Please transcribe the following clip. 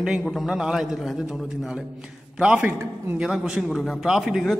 ரெண்டையும் கூட்டோம்னா 4994. ப்ராஃபிட் இங்கே தான் கொஸ்டின் கொடுக்குறேன். ப்ராஃபிட்டுங்கிற.